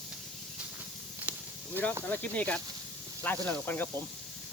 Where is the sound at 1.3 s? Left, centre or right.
Right.